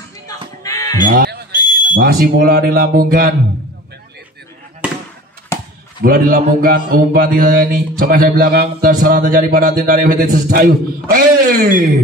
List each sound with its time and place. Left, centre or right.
0.7 s crow: centre
1.0 s a man's voice: right
5.5 s a sound: centre
6.0 s a man's voice: right